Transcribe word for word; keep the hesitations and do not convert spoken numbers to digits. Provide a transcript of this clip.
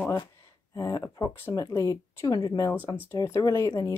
Water, uh, approximately two hundred mils, and stir thoroughly. Then you